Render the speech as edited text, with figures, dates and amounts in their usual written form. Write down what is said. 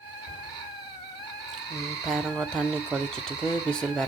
பாருங்க, தண்ணி கொதிச்சிட்டுது. விசில் வர.